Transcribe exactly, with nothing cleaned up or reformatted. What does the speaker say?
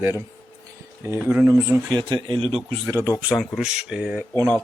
Derim. E, ürünümüzün fiyatı elli dokuz lira doksan kuruş. E, on altı.